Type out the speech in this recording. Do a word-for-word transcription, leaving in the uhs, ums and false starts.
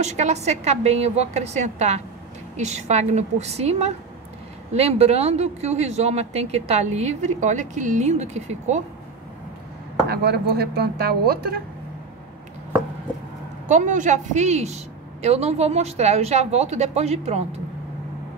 Depois que ela secar bem, eu vou acrescentar esfagno por cima. Lembrando que o rizoma tem que estar livre. Olha que lindo que ficou. Agora eu vou replantar outra. Como eu já fiz, eu não vou mostrar, eu já volto depois de pronto.